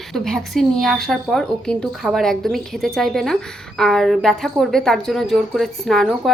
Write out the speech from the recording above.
তো ভ্যাকসিন নিয়ে আসার পর ও কিন্তু খাবার একদমই খেতে চাইবে না, আর ব্যথা করবে, তার জন্য জোর করে স্নানও।